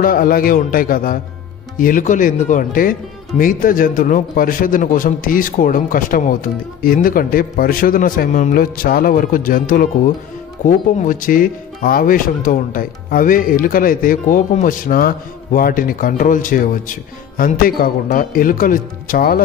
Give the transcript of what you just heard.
అలాగే ఉంటాయి కదా. ఎలుకలు ఎందుకు అంటే మిగతా జంతువులను పరిశోధన కోసం తీసుకోవడం కష్టమవుతుంది. ఎందుకంటే పరిశోధన సమయంలో చాలా వరకు జంతువులకు కోపం వచ్చి ఆవేశంతో ఉంటాయి. అవే ఎలుకలైతే కోపం వచ్చినా వాటిని కంట్రోల్ చేయవచ్చు. అంతేకాకుండా ఎలుకలు చాలా